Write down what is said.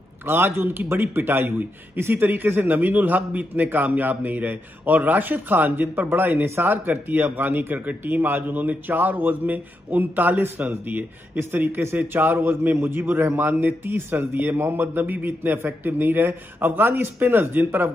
आज उनकी बड़ी पिटाई हुई। इसी तरीके से नवीनुल हक भी इतने कामयाब नहीं रहे और राशिद खान, जिन पर बड़ा इन्हिसार करती है अफगानी क्रिकेट टीम, आज उन्होंने 4 ओवर्स में 39 रन दिए। इस तरीके से 4 ओवर्स में मुजीबुर रहमान ने 30 रन दिए। मोहम्मद नबी भी इतने इफेक्टिव नहीं रहे। अफगानी स्पिनर्स जिन पर।